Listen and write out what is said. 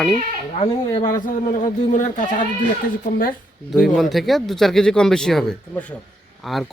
Running. Running এবার আছে মনে করো 2 মনের কাছাকাছি, 2-1 কেজি কম বেশ। 2 মন থেকে 2-4 কেজি কম বেশি হবে। কম বেশি হবে। আর।